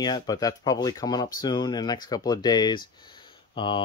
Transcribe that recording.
Yet, but that's probably coming up soon in the next couple of days.